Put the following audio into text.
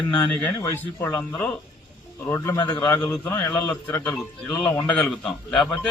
నాని కానీ వైసీపీ వాళ్ళందరూ రోడ్ల మీదకి రాగలుగుతున్నాం, ఇళ్లలో తిరగలుగుతాం, ఇళ్లలో ఉండగలుగుతాం. లేకపోతే.